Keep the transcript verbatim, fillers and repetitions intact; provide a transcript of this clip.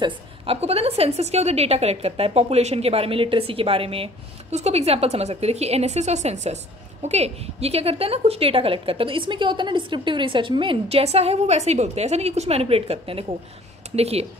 आपको पता है ना सेंसस क्या होता है, डेटा कलेक्ट करता है पॉपुलेशन के बारे में, लिटरेसी के बारे में, तो उसको आप एग्जाम्पल समझ सकते हैं। देखिए N S S और सेंसस, ओके, ये क्या करता है ना, कुछ डेटा कलेक्ट करता है। तो इसमें क्या होता है ना, डिस्क्रिप्टिव रिसर्च में जैसा है वो वैसे ही बोलते हैं, ऐसा नहीं कि कुछ मैनिपुलेट करते हैं। देखो देखिए।